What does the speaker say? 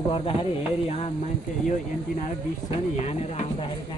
गर्दाखेरि हेरी यहाँ मान्छे यो एन्टिना डिस छ नि, यहाँनिर आउँदाखेरि।